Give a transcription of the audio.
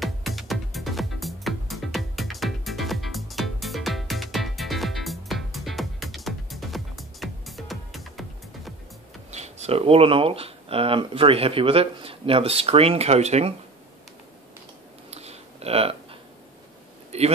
So all in all, very happy with it. Now the screen coating, even